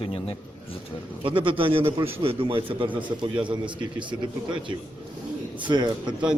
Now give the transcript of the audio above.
Сьогодні не затвердили. Одне питання не пройшло, я думаю, це перш за все пов'язане з кількістю депутатів. Це питання.